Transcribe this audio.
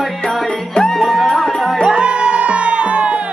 आई गोंधळाला.